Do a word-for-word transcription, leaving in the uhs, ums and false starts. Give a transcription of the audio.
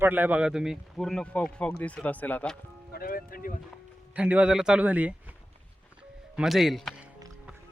पडलाय बघा तुम्ही, पूर्ण फॉग फॉग दिसत असेल आता. थोड्या वेळाने थंडी वाजेल. थंडी वाजायला चालू झाली आहे, मजा येईल.